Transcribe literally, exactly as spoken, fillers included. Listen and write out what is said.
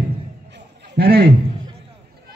Kadai.